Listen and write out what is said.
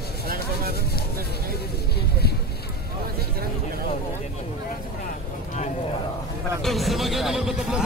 Sebagai nomor 14.